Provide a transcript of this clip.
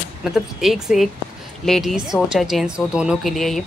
मतलब एक से एक लेडीज़ हो चाहे जेंट्स हो, दोनों के लिए ये।